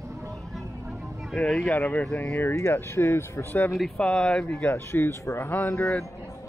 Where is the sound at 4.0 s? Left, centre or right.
Centre.